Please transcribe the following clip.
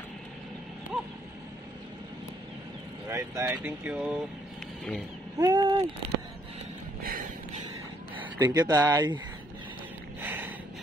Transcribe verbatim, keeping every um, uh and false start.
Alright, tay. Thank you. Ay. Thank you, tay.